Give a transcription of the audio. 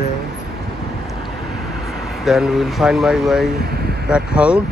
Then we'll find my way back home.